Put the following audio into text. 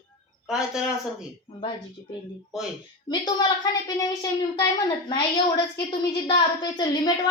काय तरी असेल की. भाजीची पेंडी. होय. मी तुम्हाला खाण्यापिण्याविषयी मी काय म्हणत नाही, एवढंच की तुम्ही जी 10 रुपयाचं लिमिट.